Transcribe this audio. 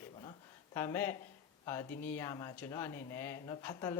ပေါ့နော်။ဒါပေမဲ့ဒီနေရာမှာကျွန်တော်အနေနဲ့နော်ဖတ်တ